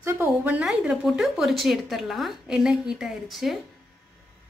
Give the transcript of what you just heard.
So இப்போ ஒவ்வொன்றா இதில் போட்டு பொரித்து எடுத்துடலாம். எண்ணெய் ஹீட் ஆயிடுச்சு.